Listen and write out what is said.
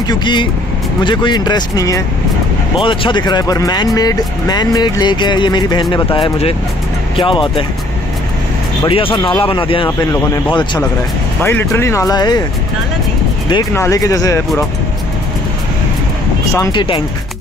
क्योंकि मुझे कोई इंटरेस्ट नहीं है। बहुत अच्छा दिख रहा है, पर man made lake है ये, मेरी बहन ने बताया मुझे। क्या बात है, बढ़िया सा नाला बना दिया यहाँ पे इन लोगों ने, बहुत अच्छा लग रहा है भाई। लिटरली नाला है ये, नाला नहीं, देख नाले के जैसे है पूरा। सांके टैंक।